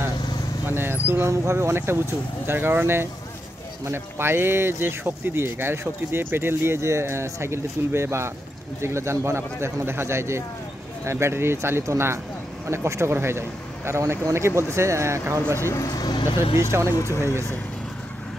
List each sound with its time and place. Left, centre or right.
0.7 s speech: right
15.6 s speech: left
16.9 s speech: left